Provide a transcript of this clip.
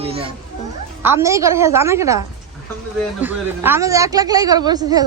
আপনি এই করে হ্যাঁ জানা কেটা? আমি যে এক লাখ লাই করে বসে।